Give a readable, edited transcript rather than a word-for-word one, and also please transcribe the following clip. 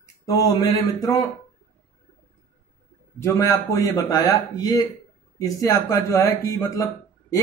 तो मेरे मित्रों, जो मैं आपको ये बताया, ये इससे आपका जो है कि मतलब।